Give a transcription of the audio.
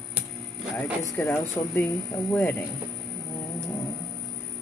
All right, this could also be a wedding.